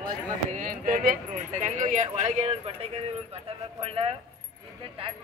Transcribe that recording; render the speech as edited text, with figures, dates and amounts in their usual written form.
ಒಳಗೆ ಏನಾದ್ರು ಬಟ್ಟೆ.